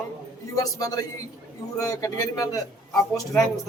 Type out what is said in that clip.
ಈ ವರ್ಷ ಬಂದ್ರ ಇವ್ರ ಕಟಗೇರಿ ಮೇಲೆ ಆ ಪೋಸ್ಟ್ ಇರಂಗಿಲ್ಲ.